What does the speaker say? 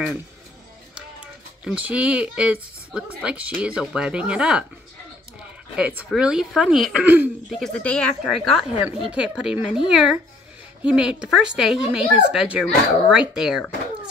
And she is, looks like she is webbing it up. It's really funny because the day after I got him, he can't put him in here. The first day he made his bedroom right there.